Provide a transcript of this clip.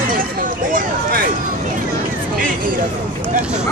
Hey.